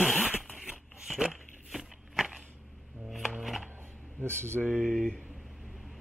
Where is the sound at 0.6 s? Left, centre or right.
Centre.